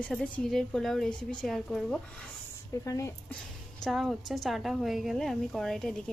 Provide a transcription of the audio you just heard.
সাথে চিড়ের pulao recipe share করব। এখানে চা হচ্ছে, চাটা হয়ে গেলে আমি কড়াইটা এদিকে।